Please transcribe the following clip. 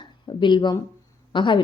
பில்வம்.